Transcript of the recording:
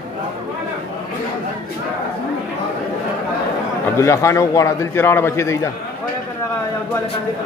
عبدالله خان وغواړه دلته راړه بچی دی.